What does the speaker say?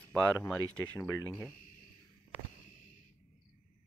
पार हमारी station building है।